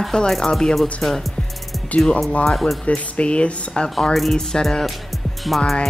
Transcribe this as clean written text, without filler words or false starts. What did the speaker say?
I feel like I'll be able to do a lot with this space. I've already set up my